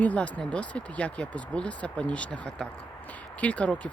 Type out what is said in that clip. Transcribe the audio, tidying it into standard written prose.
Мій власний досвід, як я позбулася панічних атак. Кілька років.